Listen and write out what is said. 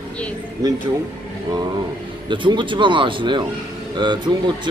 Yes. Miền Trung. 네, 중부지방 아가씨네요. 중부지방.